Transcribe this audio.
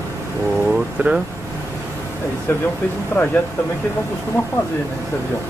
Outra. Esse avião fez um trajeto também que ele não costuma fazer, né? Esse avião.